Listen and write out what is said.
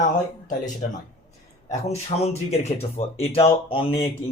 হয় তাহলে সেটা নয়। এখন সামুদ্রিকের ক্ষেত্রফল, এটাও অনেক।